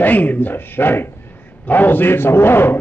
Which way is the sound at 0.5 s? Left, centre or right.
Left.